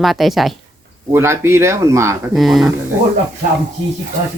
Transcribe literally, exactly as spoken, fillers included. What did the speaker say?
มาแต่ใส่ โอ้ยหลายปีแล้วมันมาก็จะพอนั้นเลย โอ้หลักสามสี่สิบห้า